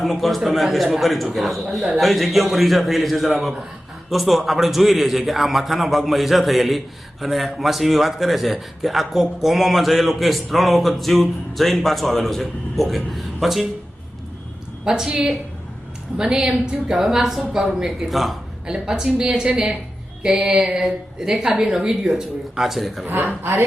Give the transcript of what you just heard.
નો ખર્ચ તમે આ કેસમાં કરી ચૂકેલા છો. 15 લાખ. કઈ જગ્યા ઉપર ઈજા થયેલી છે જરા બાપા? દોસ્તો, આપણે જોઈ રહ્યા છીએ કે આ માથાના ભાગમાં ઈજા થયેલી અને માસી એવી વાત કરે છે કે આખો કોમામાં જયેલો કેસ ત્રણ વખત જીવ જઈને પાછો આવેલો છે. ઓકે, પછી? પછી મને એમ થયું કે હવે મારે શું કરું, મેં કીધું. એટલે પછી મેં છે ને કે રેખાબેનનો વિડીયો જોયો. આ છે રેખા. હા, આ.